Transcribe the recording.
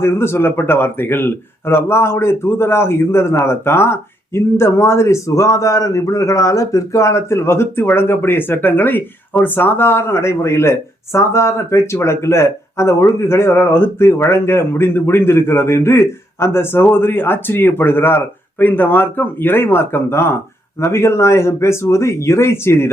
இருந்து சொல்லப்பட்ட வார்த்தைகள். அவர் அல்லாஹுடைய தூதராக இருந்ததுனால தான் இந்த மாதிரி சுகாதார நிபுணர்களால பிற்காலத்தில் வகுத்து வழங்கக்கூடிய சட்டங்களை அவர் சாதாரண நடைமுறையில, சாதாரண பேச்சு வழக்குல அந்த ஒழுங்குகளை அவரால் வகுத்து வழங்க முடிந்திருக்கிறது என்று அந்த சகோதரி ஆச்சரியப்படுகிறார். இப்ப இந்த மார்க்கம் இறை மார்க்கம் தான். நபிகள் நாயகம் பேசுவது இறை செய்தி.